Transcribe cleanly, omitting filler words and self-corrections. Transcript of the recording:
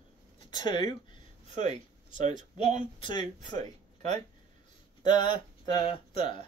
2, 3. So it's 1, 2, 3. Okay? There, there, there.